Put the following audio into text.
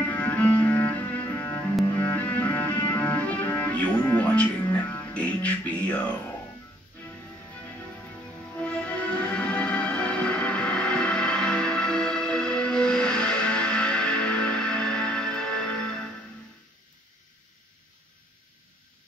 You're watching HBO.